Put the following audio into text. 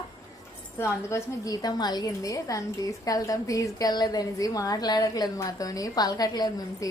So అందుకోసమే గీతం అలిగింది, తను తీసుకెళ్తాం తీసుకెళ్ళలేదు అనేసి మాట్లాడట్లేదు మాతోని, పలకట్లేదు మేము.